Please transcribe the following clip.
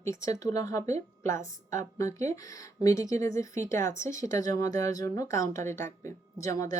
Picture তোলা হবে, plus আপনাকে মেডিকেলে যে ফিটা আছে সেটা জমা দেওয়ার জন্য কাউন্টারে ডাকবে। জমা দেওয়া।